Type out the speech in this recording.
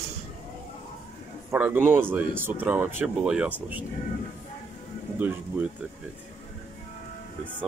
Прогноза, и с утра вообще было ясно, что дождь будет опять. Без